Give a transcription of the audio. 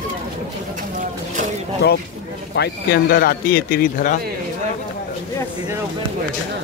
Top 5 के अंदर आती है त्रिधारा।